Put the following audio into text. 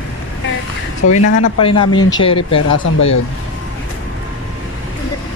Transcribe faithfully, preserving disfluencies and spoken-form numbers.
So, hinahanap pa rin namin yung cherry pear. Asan ba yun?